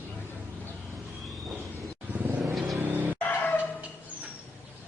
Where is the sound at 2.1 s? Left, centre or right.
Right.